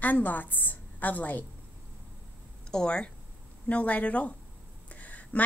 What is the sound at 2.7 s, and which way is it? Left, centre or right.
A woman's voice, left.